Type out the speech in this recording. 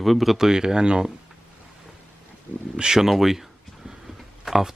Вибрати реально, що новий.